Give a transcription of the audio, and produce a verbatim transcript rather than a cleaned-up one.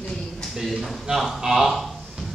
零。零。那 R。